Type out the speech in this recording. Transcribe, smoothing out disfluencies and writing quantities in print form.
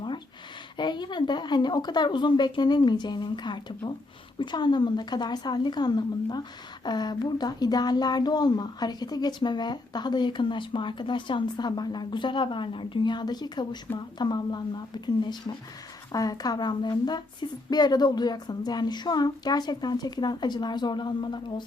Var. Yine de hani o kadar uzun beklenilmeyeceğinin kartı bu. Güç anlamında, kadersellik anlamında burada ideallerde olma, harekete geçme ve daha da yakınlaşma, arkadaş canlısı haberler, güzel haberler, dünyadaki kavuşma, tamamlanma, bütünleşme kavramlarında siz bir arada olacaksınız. Yani şu an gerçekten çekilen acılar, zorlanmalar olsa